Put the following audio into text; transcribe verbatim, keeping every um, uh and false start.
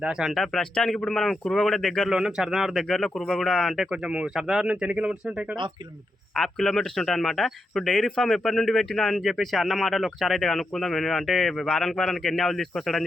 దాస్ అంట. ప్రస్తుతానికి ఇప్పుడు మనం కురువగూడ దగ్గరలో ఉన్నాం, సర్దార్ దగ్గరలో. కురువగూడ అంటే కొంచెం సర్దార్ నుంచి ఎన్ని కిలోమీటర్స్ ఉంటాయి ఇక్కడ? Half kilometre. Half kilometres ఉంటాయి అనమాట. ఇప్పుడు డైరీ ఫామ్ ఎప్పటి నుండి పెట్టినా అని చెప్పేసి అన్న మాటలు ఒకసారి అయితే కనుక్కుందాం. అంటే వారానికి వారానికి ఎన్ని ఆవులు తీసుకొస్తాడని.